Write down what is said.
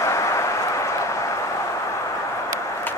(no speech)